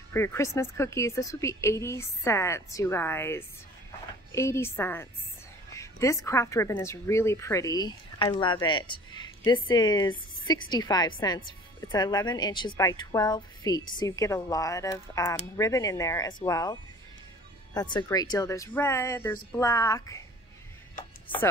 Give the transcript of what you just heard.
For your Christmas cookies, this would be 80 cents, you guys. 80 cents. This craft ribbon is really pretty. I love it. This is 65 cents. It's 11 inches by 12 feet, so you get a lot of ribbon in there as well. That's a great deal. There's red, there's black. So